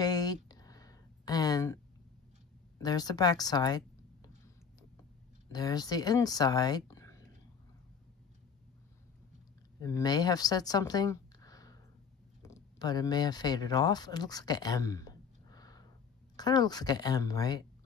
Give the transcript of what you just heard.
Shade, and there's the back side. There's the inside. It may have said something, but it may have faded off. It looks like an M. Kind of looks like an M, right?